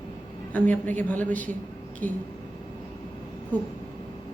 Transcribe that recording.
আমি আপনাকে ভালোবেসে কি খুব।